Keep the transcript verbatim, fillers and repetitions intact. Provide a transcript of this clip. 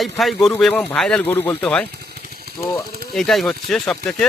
Hi fi গরু এবং viral গরু বলতে হয়। তো এটাই হচ্ছে সব থেকে।